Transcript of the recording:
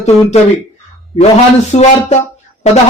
ఉంటవి. యోహాను సువార్త.